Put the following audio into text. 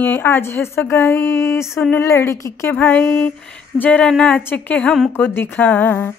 आज है सगाई, सुन लड़की के भाई, जरा नाच के हमको दिखा।